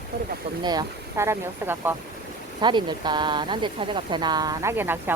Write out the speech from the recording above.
거리밖에 없네요. 사람이 없어갖고 자리 널따한데 찾아가 편안하게 낚시하고.